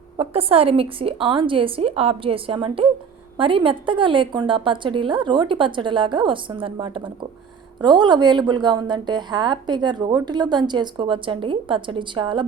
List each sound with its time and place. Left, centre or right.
0.2 s a woman's voice: right